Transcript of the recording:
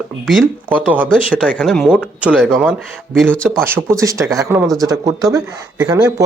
বিল কত হবে সেটা এখানে মোট চলে আসবে। আমার বিল হচ্ছে 525 টাকা। এখন আমাদের যেটা করতে হবে, এখানে।